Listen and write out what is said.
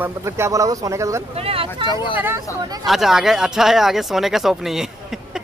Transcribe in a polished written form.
मतलब क्या बोला वो, सोने का दुकान? अच्छा आगे अच्छा है, आगे सोने का शॉप नहीं है।